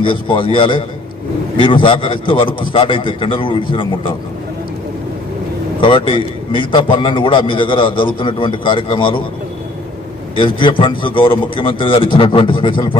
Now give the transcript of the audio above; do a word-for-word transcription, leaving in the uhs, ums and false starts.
చేసుకోవాలి, చేయాలి. మీరు సహకరిస్తే వర్క్ స్టార్ట్ అయితే టెండర్ కూడా పిలిచిననుకుంటాం. కాబట్టి మిగతా పనులన్నీ కూడా మీ దగ్గర జరుగుతున్నటువంటి కార్యక్రమాలు, ఎస్డిఎఫ్ ఫండ్స్ గౌరవ ముఖ్యమంత్రి గారు ఇచ్చినటువంటి స్పెషల్.